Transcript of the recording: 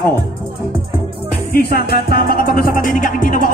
Isang kanta makabago sa padinig aking ginawa.